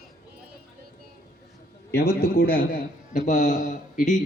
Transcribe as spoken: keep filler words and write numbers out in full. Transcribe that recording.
ಯಾವತ್ತೂ ಕೂಡ ನಮ್ಮ ಇಡೀ.